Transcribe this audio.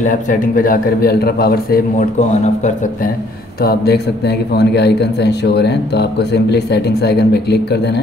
App setting पे जाकर भी ultra power save mode को ऑन ऑफ कर सकते हैं। तो आप देख सकते हैं कि फ़ोन के आइकन्स हैं शो हो रहे हैं। तो आपको simply settings icon पे क्लिक कर देना है।